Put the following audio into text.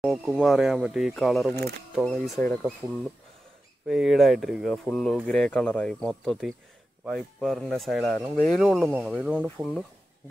നോക്കുമ്പോൾ അറിയാൻ പറ്റും ഈ കളറ് മൊത്തം ഈ സൈഡൊക്കെ ഫുള്ള് ഫെയ്ഡായിട്ടിരിക്കുക, ഫുള്ള് ഗ്രേ കളറായി മൊത്തത്തിൽ. വൈപ്പറിന്റെ സൈഡായാലും വെയിൽ കൊള്ളുന്നതാണ്, വെയിൽ കൊണ്ട് ഫുള്ള്.